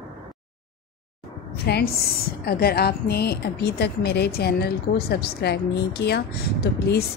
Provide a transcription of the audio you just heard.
Friends, अगर आपने अभी तक मेरे चैनल को सब्सक्राइब नहीं किया तो प्लीज़।